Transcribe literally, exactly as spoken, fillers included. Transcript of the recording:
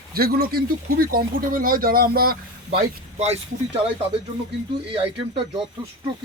যেগুলো কিন্তু খুবই কমফোর্টেবল হয়। যারা আমরা বাইক বা স্কুটি চালাই, তাদের জন্য কিন্তু এই আইটেমটা যথেষ্ট।